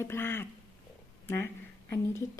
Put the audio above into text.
พลาด นะ อันนี้ที่